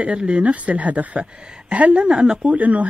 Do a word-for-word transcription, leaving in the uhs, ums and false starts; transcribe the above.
لنفس الهدف. هل لنا أن نقول أنه